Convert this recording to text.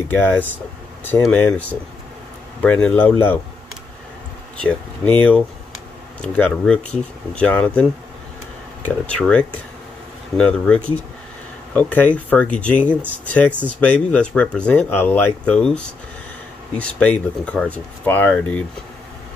Guys, Tim Anderson, Brandon Lolo, Jeff McNeil. We got a rookie, Jonathan. Got a Tarek, another rookie. Okay, Fergie Jenkins, Texas, baby. Let's represent. I like those. These spade looking cards are fire, dude.